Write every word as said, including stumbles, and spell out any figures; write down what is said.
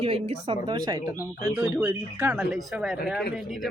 ഭയങ്കര സന്തോഷമായിട്ട് നമുക്ക് ഇതൊരു ഒരുക്കാണല്ലോ ഈശോ വരാൻ വേണ്ടിയിട്ട്.